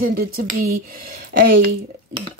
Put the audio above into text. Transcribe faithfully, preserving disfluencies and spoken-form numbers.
Intended to be a